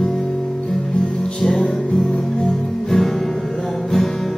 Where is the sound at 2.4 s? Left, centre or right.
Centre.